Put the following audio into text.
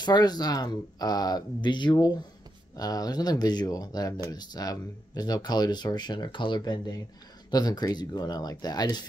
As far as visual, there's nothing visual that I've noticed. There's no color distortion or color bending. Nothing crazy going on like that. I just